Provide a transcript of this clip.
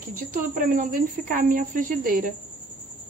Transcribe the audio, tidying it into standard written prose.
De tudo pra mim não danificar a minha frigideira.